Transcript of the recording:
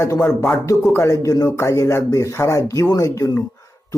তোমার বার্ধক্যকালের জন্য কাজে লাগবে, সারা জীবনের জন্য।